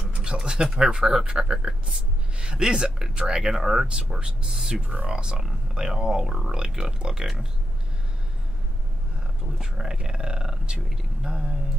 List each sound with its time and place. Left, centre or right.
0.0 s speech: centre
4.8 s speech: right
5.1 s speech: centre
9.6 s speech: centre